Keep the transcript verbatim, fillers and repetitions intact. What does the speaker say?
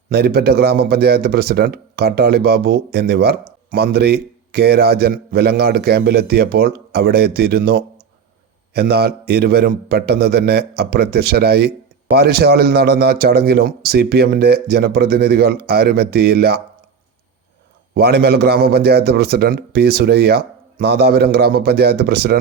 നരിപ്പറ്റ ഗ്രാമപഞ്ചായത്ത് പ്രസിഡന്റ് കാട്ടാളി ബാബു എന്നിവർ മന്ത്രി കെ രാജൻ വിലങ്ങാട് ക്യാമ്പിലെത്തിയപ്പോൾ അവിടെ എത്തിയിരുന്നു. എന്നാൽ ഇരുവരും പെട്ടെന്ന് തന്നെ അപ്രത്യക്ഷരായി. പാരിഷ് ഹാളിൽ നടന്ന ചടങ്ങിലും സി പി എമ്മിന്റെ ജനപ്രതിനിധികൾ ആരുമെത്തിയില്ല. വാണിമേൽ ഗ്രാമപഞ്ചായത്ത് പ്രസിഡന്റ് പി സുരയ്യ, നാദാപുരം ഗ്രാമപഞ്ചായത്ത് പ്രസിഡന്റ്.